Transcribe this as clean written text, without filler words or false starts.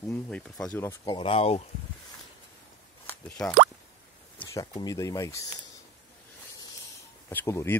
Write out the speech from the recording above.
Aí para fazer o nosso coloral. Deixar a comida aí mais colorida.